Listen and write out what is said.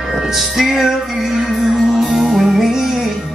But it's still you and me.